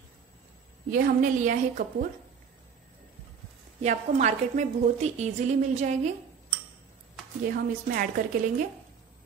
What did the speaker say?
ये हमने लिया है कपूर, ये आपको मार्केट में बहुत ही इजीली मिल जाएगी। ये हम इसमें ऐड करके लेंगे।